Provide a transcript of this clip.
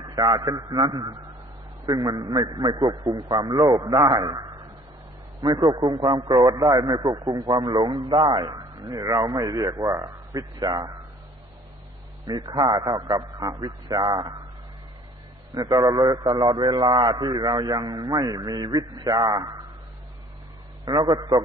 ชาชนิดนั้น ซึ่งมันไม่ควบคุมความโลภได้ ไม่ควบคุมความโกรธได้ ไม่ควบคุมความหลงได้ นี่เราไม่เรียกว่าวิชา มีค่าเท่ากับอวิชชา ในตลอดเวลาที่เรายังไม่มีวิชา เราก็ตก